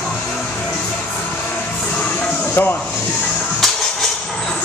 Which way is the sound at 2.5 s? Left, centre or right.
Left.